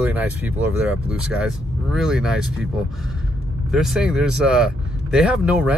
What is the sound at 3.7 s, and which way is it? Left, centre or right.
Speech, centre.